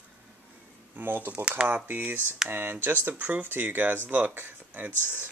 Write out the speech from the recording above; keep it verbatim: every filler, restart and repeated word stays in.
Multiple copies, and just to prove to you guys, look, it's